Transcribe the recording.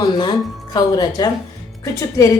Ondan kavuracağım. Küçükleri.